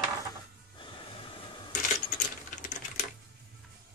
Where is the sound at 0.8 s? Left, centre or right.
Left.